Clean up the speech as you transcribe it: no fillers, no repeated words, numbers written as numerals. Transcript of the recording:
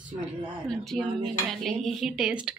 जी अम्मी पहले यही टेस्ट।